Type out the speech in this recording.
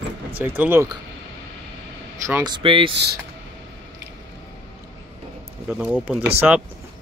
Take a look. Trunk space. I'm gonna open this up.